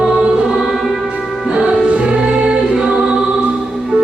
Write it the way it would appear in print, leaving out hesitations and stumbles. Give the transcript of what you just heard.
Nad ziemią.